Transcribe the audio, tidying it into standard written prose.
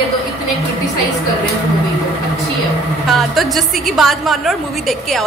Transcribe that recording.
तो इतने क्रिटिसाइज कर रहे हैं मूवी को, अच्छी है। हाँ, तो जस्सी की बात मान लो और मूवी देख के आओ।